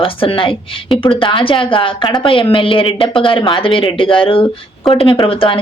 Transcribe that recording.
వస్తున్నాయి. ఇప్పుడు తాజాగా కడప ఎమ్మెల్యే రెడ్డప్పగారి మాధవిరెడ్డి గారు కూటమి ప్రభుత్వానికి